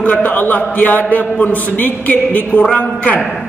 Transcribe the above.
Kata Allah, tiada pun sedikit dikurangkan.